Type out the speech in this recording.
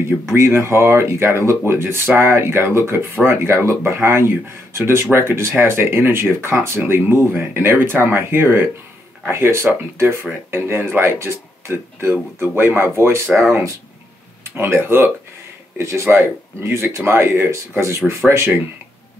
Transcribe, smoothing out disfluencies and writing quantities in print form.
You're breathing hard. You got to look with your side. You got to look up front. You got to look behind you. So this record just has that energy of constantly moving. And every time I hear it, I hear something different. And then it's like just the way my voice sounds on that hook, it's just like music to my ears because it's refreshing.